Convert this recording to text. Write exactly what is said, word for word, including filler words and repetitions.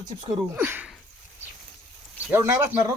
Chips करू. एवढं नाही बसणार ना.